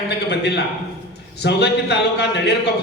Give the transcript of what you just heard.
ಹಂತಕ್ಕೆ ಬಂದಿಲ್ಲ. ಸವದತ್ತಿ ತಾಲೂಕಾ ನಳ್ಳೀರ್ಕೊಪ್ಪ.